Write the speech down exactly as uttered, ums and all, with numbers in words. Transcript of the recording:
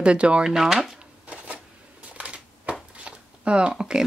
The doorknob. Oh, okay.